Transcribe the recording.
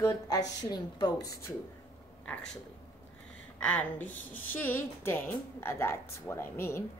Good at shooting bows too, actually. And she, Daine, that's what I mean.